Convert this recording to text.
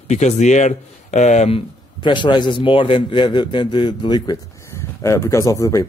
Because the air pressurizes more than the liquid because of the vapor.